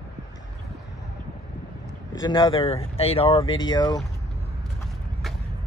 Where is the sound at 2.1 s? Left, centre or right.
Centre.